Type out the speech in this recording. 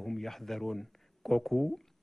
Hum yaxdaroon. Kooku.